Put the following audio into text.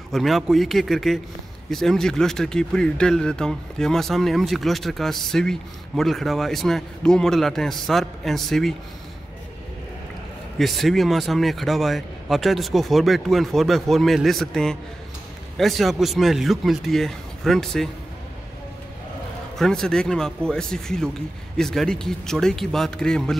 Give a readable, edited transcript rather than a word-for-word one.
और मैं आपको एक एक करके इस MG Gloster की पूरी डिटेल देता हूँ। तो हमारे सामने MG Gloster का सेवी मॉडल खड़ा हुआ है। इसमें दो मॉडल आते हैं, शार्प एंड सेवी। ये सेवी हमारे सामने खड़ा हुआ है। आप चाहे तो इसको 4x2 and 4x4 में ले सकते हैं। ऐसे आपको इसमें लुक मिलती है फ्रंट से। फ्रंट से देखने में आपको ऐसी फील होगी। इस गाड़ी की चौड़ाई की बात करें, मतलब।